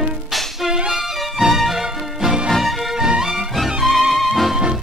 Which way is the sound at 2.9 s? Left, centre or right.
Centre.